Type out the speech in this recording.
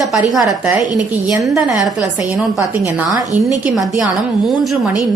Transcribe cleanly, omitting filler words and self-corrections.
இந்த பரிகாரத்தை இன்னைக்கு எந்த நேரத்துல செய்யணும்னு பாத்தீங்கன்னா, இன்னைக்கு மத்தியானம் 3 மணி.